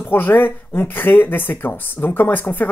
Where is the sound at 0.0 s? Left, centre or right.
Left.